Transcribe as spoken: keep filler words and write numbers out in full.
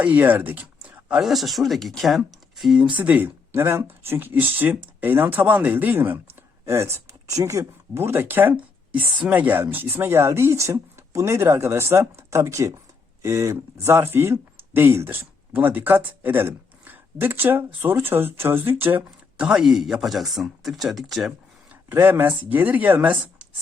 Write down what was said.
İyi yerdik. Arkadaşlar, şuradaki ken fiilimsi değil. Neden? Çünkü işçi eylem taban değil, değil mi? Evet. Çünkü burada ken isme gelmiş. İsme geldiği için bu nedir arkadaşlar? Tabii ki e, zarf fiil değildir. Buna dikkat edelim. Dıkça soru çöz, çözdükçe daha iyi yapacaksın. Dıkça dikçe. Rms gelir gelmez.